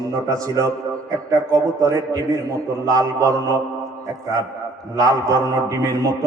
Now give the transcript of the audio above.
চিহ্নটা ছিল একটা কবুতরের ডিমের মতো লাল বর্ণ, একটা লাল বর্ণ ডিমের মতো।